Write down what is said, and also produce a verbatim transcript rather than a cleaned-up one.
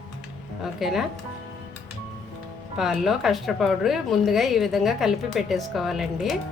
ఓకేనా? పాల్లో custard powder ముందుగా ఈ విధంగా కలిపి పెట్టేసుకోవాలండి.